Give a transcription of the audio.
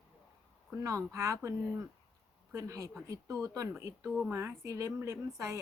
คุณน้องพาเพิ่นให้ผักอีตู่ ต้นผักอีตู่มา สิเล็มๆ ใส่